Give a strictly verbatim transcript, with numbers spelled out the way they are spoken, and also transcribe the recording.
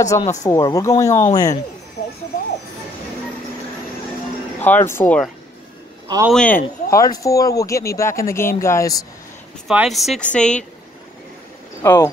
On the four. We're going all in. Hard four. All in. Hard four will get me back in the game, guys. Five, six, eight. Oh.